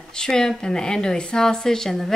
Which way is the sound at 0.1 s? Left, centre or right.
Centre.